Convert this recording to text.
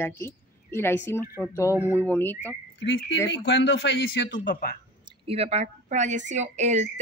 Aquí y la hicimos por todo muy bonito. Cristina, ¿y cuándo falleció tu papá? Mi papá falleció el